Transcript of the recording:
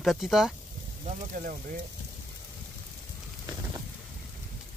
Pat ti ta.